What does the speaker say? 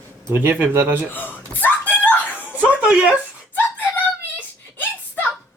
No nie wiem, na razie. Co ty robisz? Co to jest? Co ty robisz? Idź stąd!